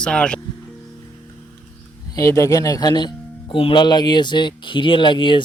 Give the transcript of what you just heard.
চাষ। এই দেখেন এখানে কুমড়া লাগিয়েছে, ক্ষীরে লাগিয়েছে।